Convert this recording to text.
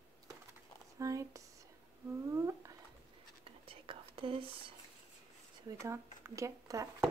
Sides. Ooh. I'm gonna take off this so we don't get that.